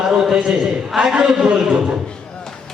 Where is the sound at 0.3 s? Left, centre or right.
Centre.